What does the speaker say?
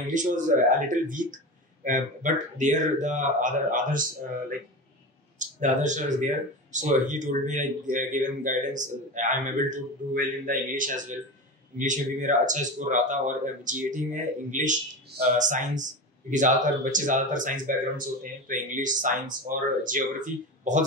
English was a little weak, but there the others like the other sir is there, so he told me like given guidance I am able to do well in the English as well. English में भी मेरा अच्छा score रहा था और GAT में English, science, क्योंकि ज़्यादातर बच्चे ज़्यादातर साइंस बैकग्राउंड से होते हैं, तो इंग्लिश, साइंस और जियोग्राफी बहुत।